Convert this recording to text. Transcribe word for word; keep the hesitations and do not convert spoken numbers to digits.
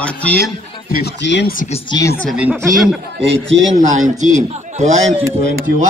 أربعتاشر، خمستاشر، ستاشر، سبعتاشر، تمنتاشر، تسعتاشر، عشرين، واحد وعشرين.